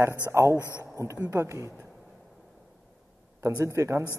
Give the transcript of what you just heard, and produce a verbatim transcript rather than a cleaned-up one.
Herz auf und übergeht, dann sind wir ganz